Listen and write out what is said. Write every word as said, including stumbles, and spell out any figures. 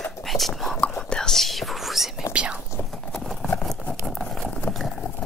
Mais dites-moi en commentaire si vous vous aimez bien.